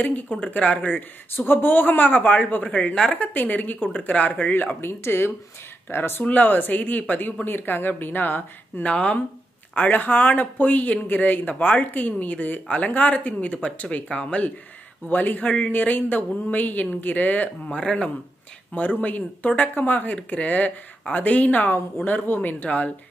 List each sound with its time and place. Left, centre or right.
0.0 s speech: left
1.3 s speech: left
2.9 s speech: centre
3.2 s speech: left
4.8 s speech: left
6.2 s speech: left
8.8 s speech: left
9.8 s speech: left
17.6 s speech: centre
18.7 s speech: left
21.7 s speech: left